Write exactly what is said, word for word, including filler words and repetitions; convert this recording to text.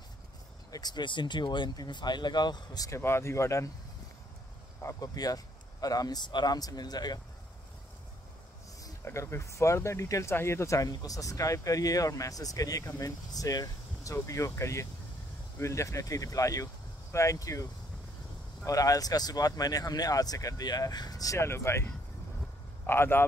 Express entry O N P में file लगाओ, उसके बाद you are done, आपको पी आर आराम आराम से मिल जाएगा। अगर कोई फर्दर डिटेल चाहिए तो चैनल को सब्सक्राइब करिए और मैसेज करिए, कमेंट, शेयर जो भी हो करिए, will definitely reply you. Thank you. और आइल्स का शुरुआत मैंने हमने आज से कर दिया है। चलो भाई, आदाब।